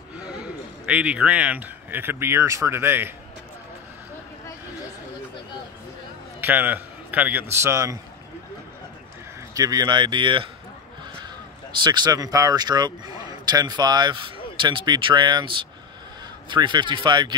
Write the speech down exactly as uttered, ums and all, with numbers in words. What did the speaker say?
eighty grand, it could be yours for today. Kinda, kinda get the sun, give you an idea. six seven Power Stroke, ten five, ten speed trans, three fifty-five.